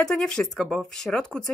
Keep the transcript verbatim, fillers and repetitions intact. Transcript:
Ale to nie wszystko, bo w środku coś